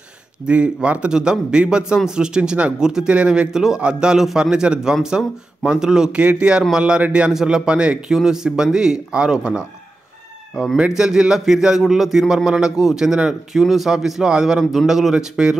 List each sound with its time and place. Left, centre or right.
0.5 s speech: centre
14.6 s a man's voice: centre
14.9 s speech: centre